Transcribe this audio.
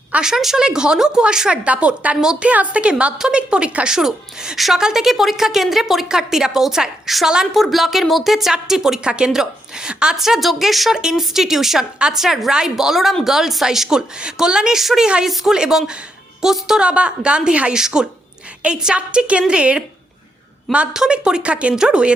আসানসোলে ঘন কুয়াশার দাপট, তার মধ্যে আজ থেকে মাধ্যমিক পরীক্ষা শুরু। সকাল থেকে পরীক্ষা কেন্দ্রে পরীক্ষার্থীরা পৌঁছায়। সালানপুর ব্লকের মধ্যে চারটি পরীক্ষা কেন্দ্র: Achra Yajneshwar institution, Achra Rai Balaram girls high school, Kalyaneshwari high school এবং কস্তুরবা গান্ধী হাই স্কুল। এই চারটি কেন্দ্রের মাধ্যমিক পরীক্ষা কেন্দ্র রয়েছে।